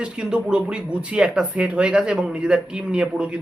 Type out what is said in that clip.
কিন্তু পুরোপুরি গুছিয়ে একটা সেট হয়ে গেছে এবং নিজেদের টিম নিয়ে পুরো কিন্তু।